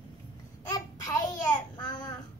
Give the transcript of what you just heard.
And pay it, Mama.